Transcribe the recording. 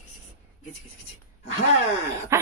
Giji, giji, giji. Aha.